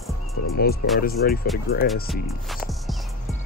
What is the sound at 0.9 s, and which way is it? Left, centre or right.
Speech, left.